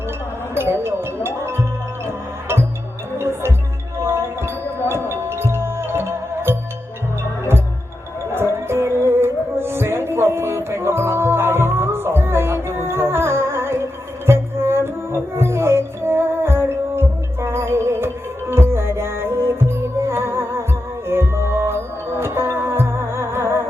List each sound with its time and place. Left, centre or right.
0.5 s music: right
4.0 s music: right
8.4 s music: right